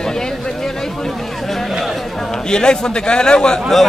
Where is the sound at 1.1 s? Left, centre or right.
Centre.